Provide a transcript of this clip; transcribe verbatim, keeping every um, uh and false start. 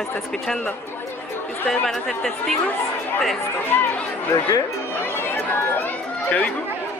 Está escuchando. Y ustedes van a ser testigos de esto. ¿De qué? ¿Qué dijo?